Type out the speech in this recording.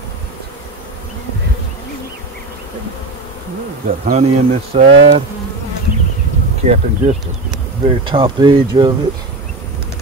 Got honey in this side, capping just the very top edge of it.